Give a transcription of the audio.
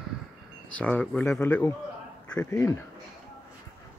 So we'll have a little trip in.